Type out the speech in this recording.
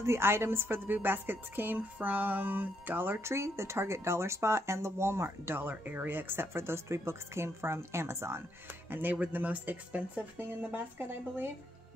The items for the Boo Baskets came from Dollar Tree, the Target Dollar Spot, and the Walmart Dollar area, except for those three books came from Amazon. And they were the most expensive thing in the basket, I believe.